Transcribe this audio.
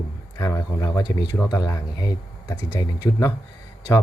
ฮานอยของเราก็จะมีชุดนอกตารางให้ตัดสินใจ 1 ชุดเนาะชอบ